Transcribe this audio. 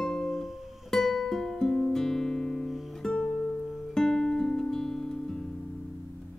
(no speech)